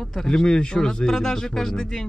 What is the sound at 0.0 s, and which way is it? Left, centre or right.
A man's voice, centre.